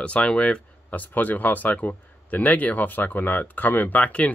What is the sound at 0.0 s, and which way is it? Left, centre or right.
Speech, left.